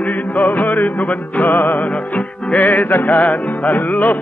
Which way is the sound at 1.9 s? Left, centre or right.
Left.